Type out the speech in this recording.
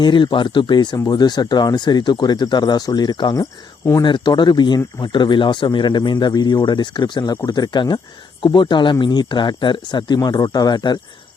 நேரில் பார்த்து பேசும்போது சற்று அனுசரித்து குறைத்து தரதா சொல்லியிருக்காங்க. ஓனர் தொடர்பு எண் மற்றும் விலாசம் இரண்டுமே இந்த வீடியோவோட டிஸ்கிரிப்ஷனில் கொடுத்துருக்காங்க. குபோட்டால mini tractor, Shaktimaan rotavator,